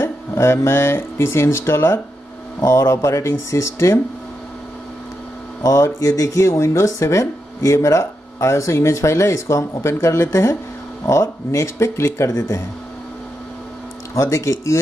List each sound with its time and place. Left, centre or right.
0.0 s speech: left
2.6 s speech: left
5.6 s speech: left
12.3 s speech: left
14.1 s speech: left